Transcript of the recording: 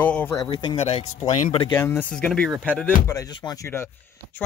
Go over everything that I explained, but again, this is going to be repetitive, but I just want you to